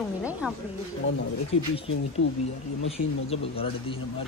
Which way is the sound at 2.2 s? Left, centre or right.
Left.